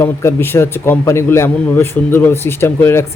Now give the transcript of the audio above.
চমৎকার বিষয় হচ্ছে কোম্পানিগুলো এমনভাবে সুন্দরভাবে সিস্টেম করে রাখছে।